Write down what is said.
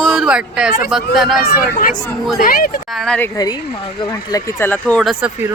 वाटतंय असं बघताना, असं वाटतं स्मूथ आहे. जाणार आहे घरी, मग म्हटलं की चला थोडंसं फिरून.